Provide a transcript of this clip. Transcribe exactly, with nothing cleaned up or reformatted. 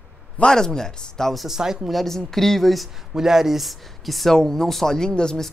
Várias mulheres, tá? Você sai com mulheres incríveis, mulheres que são não só lindas, mas